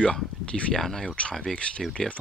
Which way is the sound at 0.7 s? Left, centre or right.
Centre.